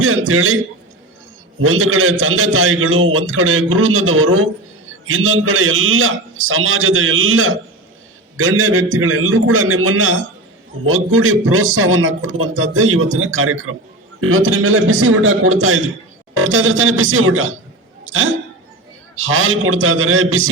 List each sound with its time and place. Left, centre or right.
0.0 s a man's voice: right
1.6 s a man's voice: right
18.0 s hiccup: right
19.1 s a man's voice: right